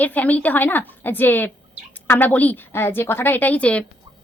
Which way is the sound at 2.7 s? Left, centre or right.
Left.